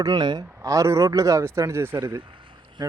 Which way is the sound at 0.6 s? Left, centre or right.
Right.